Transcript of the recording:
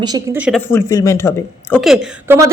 কিন্তু সেটা ফুলফিলমেন্ট হবে। ওকে, তোমাদের।